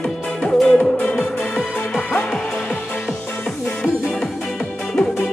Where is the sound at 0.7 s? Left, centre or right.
Left.